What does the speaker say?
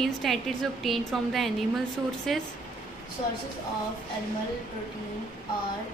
That is obtained from the animal sources. Sources of animal protein are